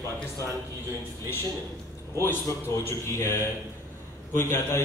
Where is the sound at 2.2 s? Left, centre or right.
Left.